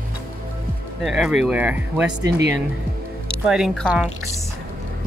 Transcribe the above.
They're everywhere. West Indian fighting conchs.